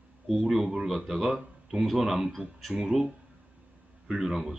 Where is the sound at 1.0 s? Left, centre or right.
Centre.